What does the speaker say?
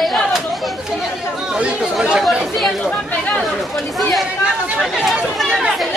Policía nos han pegado, los policías.